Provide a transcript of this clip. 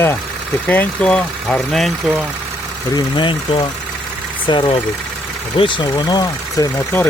Тихенько, гарненько, рівненько все робить. Обично воно, цей мотор.